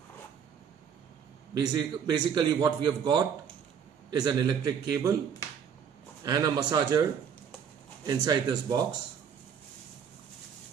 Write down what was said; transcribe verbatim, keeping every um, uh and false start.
Basic, basically what we have got is an electric cable and a massager inside this box.